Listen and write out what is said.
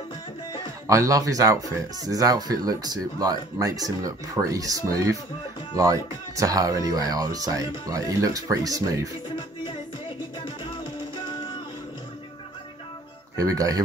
I love his outfits. His outfit looks like makes him look pretty smooth. Like, to her anyway, I would say. Like, he looks pretty smooth. Here we go. Here.